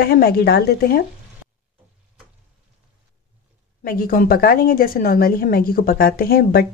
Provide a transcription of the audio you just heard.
है, मैगी डाल देते हैं। मैगी को हम पका लेंगे जैसे नॉर्मली हम मैगी को पकाते हैं, बट।